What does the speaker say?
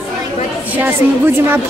Сейчас мы будем.